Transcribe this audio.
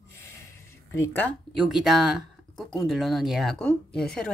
그러니까 여기다 꾹꾹 눌러놓은 얘하고 얘 세로.